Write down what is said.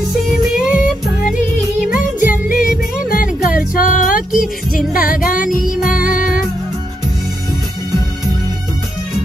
सिमे पानीमा जसले बेमान गर्छ कि जिन्दगानीमा।